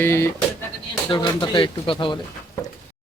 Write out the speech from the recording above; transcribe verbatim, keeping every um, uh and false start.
এই দোকানটাতে একটু কথা বলি।